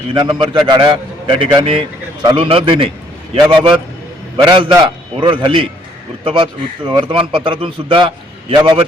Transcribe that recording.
विना नंबरच्या गाड्या त्या ठिकाणी चालू न देणे याबाबत बऱ्याचदा ओरड झाली. वर्तमानपत्रातून सुद्धा याबाबत.